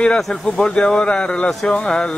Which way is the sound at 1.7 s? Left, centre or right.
Left.